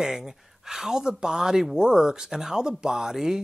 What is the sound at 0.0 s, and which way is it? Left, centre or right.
Speech, centre.